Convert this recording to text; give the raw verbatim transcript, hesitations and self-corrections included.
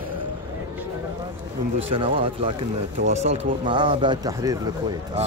منذ سنوات، لكن تواصلت معاه بعد تحرير الكويت.